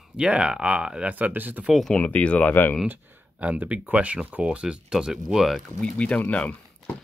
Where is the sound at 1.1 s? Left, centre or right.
Right.